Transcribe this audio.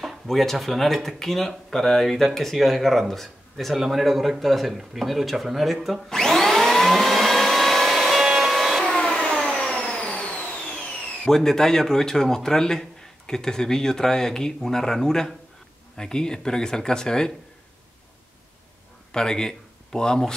Voy a chaflanar esta esquina para evitar que siga desgarrándose. Esa es la manera correcta de hacerlo. Primero chaflanar esto. Buen detalle, aprovecho de mostrarles que este cepillo trae aquí una ranura. Aquí, espero que se alcance a ver, para que podamos